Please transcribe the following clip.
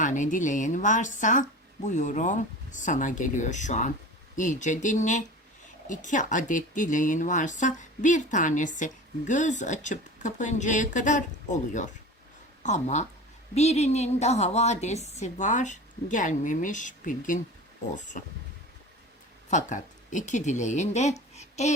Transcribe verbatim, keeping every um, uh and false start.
Tane dileğin varsa bu yorum sana geliyor şu an. İyice dinle. İki adet dileğin varsa bir tanesi göz açıp kapayıncaya kadar oluyor. Ama birinin daha vadesi var, gelmemiş, bilgin olsun. Fakat iki dileğin de.